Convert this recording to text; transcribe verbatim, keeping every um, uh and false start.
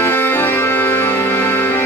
(no speech)